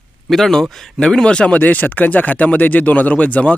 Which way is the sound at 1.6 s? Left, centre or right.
Left.